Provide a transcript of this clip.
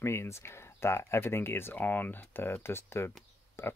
Means that everything is on the